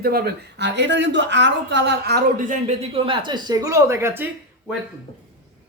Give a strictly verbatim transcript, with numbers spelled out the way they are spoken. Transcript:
নিতে পারবেন। আর এটা কিন্তু আরো কালার, আরো ডিজাইন ব্যতিক্রমে আছে, সেগুলোও দেখাচ্ছি, ওয়েট।